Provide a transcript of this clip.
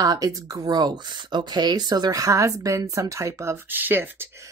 It's growth, okay? So there has been some type of shift.